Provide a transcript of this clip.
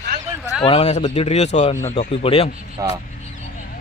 ઓના મને બધી ટ્રીઓ ઢોકવી પડે એમ. હા.